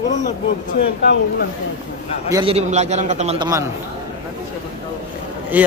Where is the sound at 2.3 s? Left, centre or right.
Right.